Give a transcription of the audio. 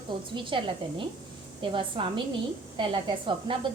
तोच विचारला त्याने. तेव्हा स्वामींनी त्याला त्या स्वप्नाबद्दल.